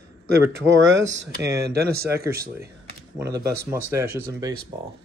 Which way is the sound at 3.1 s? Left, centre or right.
Centre.